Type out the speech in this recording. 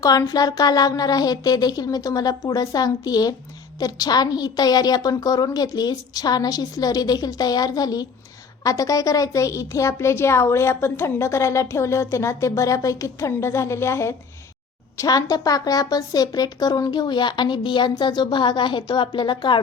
Cornflower का लागणार आहे ते देखील मी तुम्हाला पुढं सांगतेय. तर छान ही तयारी आपण करून घेतली, छान अशी स्लरी देखील तयार झाली. आता काय करायचं आहे, इथे आपले जे आवळे आपण थंड करायला ठेवले होते ना, ते बऱ्यापैकी थंड झालेले आहेत. छान त्या पाकळ्या आपण सेपरेट करून घेऊया आणि बियांचा जो भाग आहे तो आपल्याला काढून.